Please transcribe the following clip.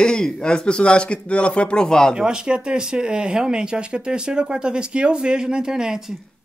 As pessoas acham que ela foi aprovada. Eu acho que é a terceira, realmente, eu acho que é a terceira ou quarta vez que eu vejo na internet.